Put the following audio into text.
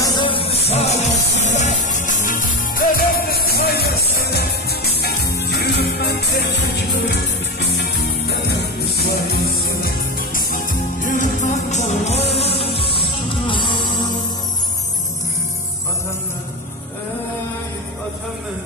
Sayesinde, dedem sayesinde, yürümem erkekliğim, dedem sayesinde, yürümem olsun. Atam ey atam.